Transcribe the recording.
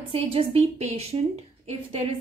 I'd say just be patient. If there is